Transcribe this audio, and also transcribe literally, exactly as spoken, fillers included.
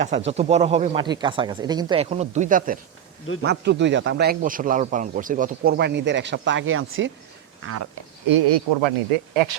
কাছা যত বড় হবে মাটির কাছাকাছি। এটা কিন্তু এখনো দুই দাঁতের, মাত্র দুই দাঁত। আমরা এক বছর লালন পালন করছি, গত কোরবানি ঈদের এক সপ্তাহ আগে আনছি, আর এই এই কোরবানি ঈদে এক।